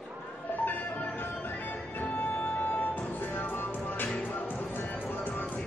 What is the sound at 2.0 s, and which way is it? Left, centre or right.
Music, left.